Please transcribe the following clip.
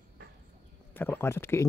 Các bạn quan sát kỹ.